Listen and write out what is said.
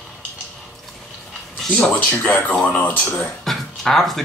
So what you got going on today? Obviously.